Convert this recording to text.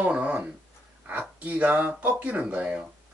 는 악기가 꺾이는 거예요.